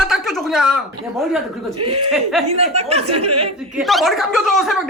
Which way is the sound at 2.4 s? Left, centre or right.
Right.